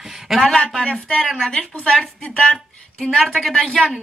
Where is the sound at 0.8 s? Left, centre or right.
Left.